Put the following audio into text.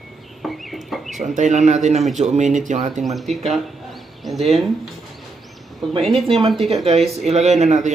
So antayin lang natin na medyo uminit yung ating mantika. And then, pag mainit na yung mantika guys, ilagay na natin.